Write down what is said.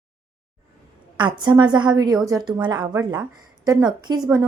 आजचा माझा हा व्हिडिओ जर तुम्हाला आवडला तर नक्कीच बनव.